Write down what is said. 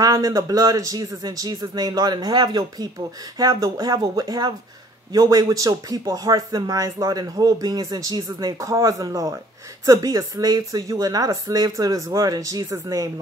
Drowned in the blood of Jesus in Jesus' name, Lord, and have your people, have your way with your people, hearts and minds, Lord, and whole beings in Jesus' name. Cause them, Lord, to be a slave to you and not a slave to this world in Jesus' name,